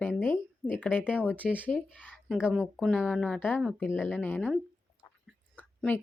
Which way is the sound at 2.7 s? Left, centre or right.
Centre.